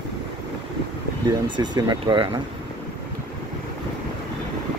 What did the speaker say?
DMCC മെട്രോയാണ്.